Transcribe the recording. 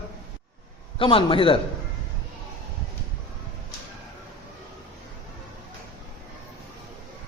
Come on Mahidhar.